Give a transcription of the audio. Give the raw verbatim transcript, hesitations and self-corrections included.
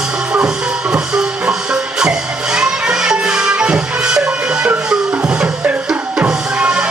(no speech)